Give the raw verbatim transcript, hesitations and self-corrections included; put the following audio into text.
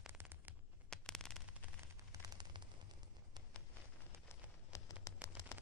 (no speech)